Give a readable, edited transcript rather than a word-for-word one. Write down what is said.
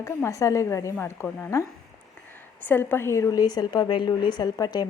ಮಸಾಲೆಗೆ ready ಮಾಡ್ಕೊಳ್ಳೋಣ. ಸ್ವಲ್ಪ ಈರುಳ್ಳಿ, ಸ್ವಲ್ಪ ಬೆಳ್ಳುಳ್ಳಿ, ಸ್ವಲ್ಪ.